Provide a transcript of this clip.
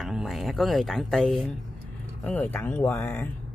Tặng mẹ, có người tặng tiền, có người tặng quà.